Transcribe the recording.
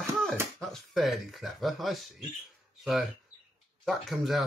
Oh, that's fairly clever, I see. So that comes out.